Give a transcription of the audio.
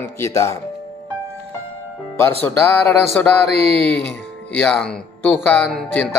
Kita. Para saudara dan saudari yang Tuhan cintai.